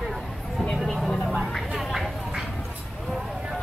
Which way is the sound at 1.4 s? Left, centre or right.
Centre.